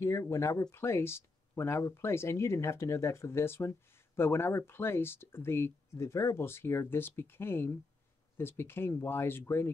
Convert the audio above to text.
Here, when I replaced, and you didn't have to know that for this one, but when I replaced the variables here, this became y is greater than